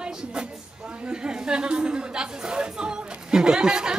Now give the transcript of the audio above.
Und das ist gut so.